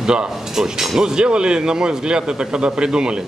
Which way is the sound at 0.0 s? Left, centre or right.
Right.